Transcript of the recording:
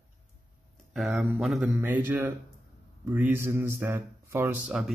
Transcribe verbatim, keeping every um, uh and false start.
Um, one of the major reasons that forests are being